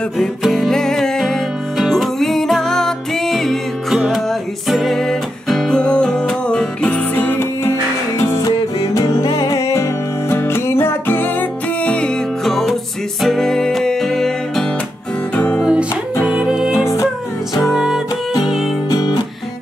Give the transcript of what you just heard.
भी पहले हुई ना थी ख्वाहिशें, हो किसी से भी मिलने की ना की थी कोशिशें। उलझन मेरी सुलझा दी।